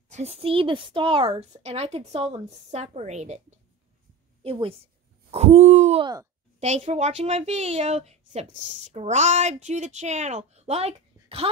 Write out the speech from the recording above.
To see the stars, and I could saw them separated. It was cool. Thanks for watching my video. Subscribe to the channel. Like, comment.